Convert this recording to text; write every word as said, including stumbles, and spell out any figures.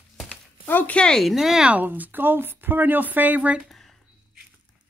Okay, now, gold perennial favorite.